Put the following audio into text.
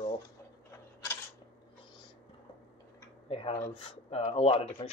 They have a lot of different